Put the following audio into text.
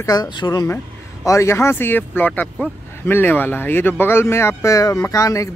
का शोरूम है और यहाँ से ये प्लॉट आपको मिलने वाला है। ये जो बगल में आप मकान एक।